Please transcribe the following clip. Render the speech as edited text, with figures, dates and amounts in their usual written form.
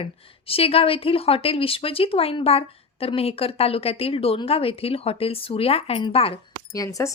शेगाव येथील hotel Vishwajit wine bar, तर मेहकर तालुक्यातील डोणगाव येथील हॉटेल सूर्या अँड बार यांचा.